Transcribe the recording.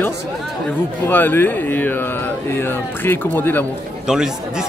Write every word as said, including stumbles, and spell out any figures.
Et vous pourrez aller et, euh, et euh, précommander la montre. Dans le